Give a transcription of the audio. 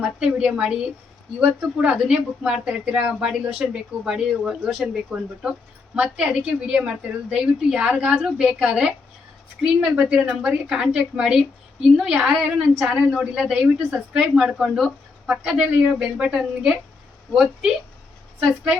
ಮತ್ತೆ ವಿಡಿಯೋ ಮಾಡಿ. ಇವತ್ತು ಕೂಡ ಅದನ್ನೇ ಬುಕ್ ಮಾಡ್ತಾ ಇರ್ತೀರಾ, ಬಾಡಿ ಲೋಷನ್ ಬೇಕು, ಬಾಡಿ ಲೋಷನ್ ಬೇಕು ಅಂದ್ಬಿಟ್ಟು. ಮತ್ತೆ ಅದಕ್ಕೆ ವಿಡಿಯೋ ಮಾಡ್ತಾ ಇರೋದು. ದಯವಿಟ್ಟು ಯಾರಿಗಾದ್ರೂ ಬೇಕಾದರೆ ಸ್ಕ್ರೀನ್ ಮೇಲೆ ಬರ್ತಿರೋ ನಂಬರ್ಗೆ ಕಾಂಟ್ಯಾಕ್ಟ್ ಮಾಡಿ. ಇನ್ನೂ ಯಾರ್ಯಾರು ನನ್ನ ಚಾನಲ್ ನೋಡಿಲ್ಲ, ದಯವಿಟ್ಟು ಸಬ್ಸ್ಕ್ರೈಬ್ ಮಾಡಿಕೊಂಡು ಪಕ್ಕದಲ್ಲಿರೋ ಬೆಲ್ ಬಟನ್ಗೆ ಒತ್ತಿ ಸಬ್ಸ್ಕ್ರೈಬ್.